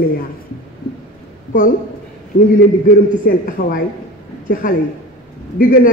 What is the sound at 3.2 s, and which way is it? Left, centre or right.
A man's voice, left.